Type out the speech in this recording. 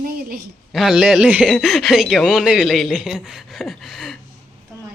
નહીં લઈ. હા, લે લે, કે હું નહીં લઈ લે. તમારે.